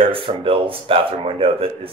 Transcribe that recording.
From Bill's bathroom window that is